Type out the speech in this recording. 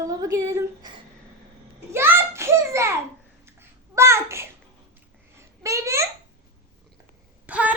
Dolaba gidelim. Ya kızım. Bak. Benim.